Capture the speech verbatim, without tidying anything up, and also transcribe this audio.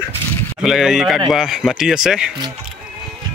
এইফালে ই কাক বা মাতি আছে।